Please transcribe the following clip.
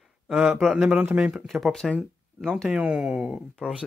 Lembrando também que a Pop 100 não tem o...